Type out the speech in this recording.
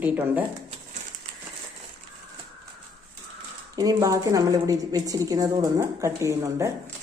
കിട്ടിയിട്ടുണ്ട്. ഇനി ബാക്കി നമ്മളിവിടെ വെച്ചിരിക്കുന്നതോടൊന്ന് കട്ട് ചെയ്യുന്നുണ്ട്.